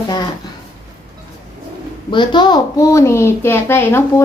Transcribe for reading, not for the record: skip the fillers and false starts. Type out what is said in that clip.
กะเบอร์โทรปู่นี่แจกได้เนาะปู่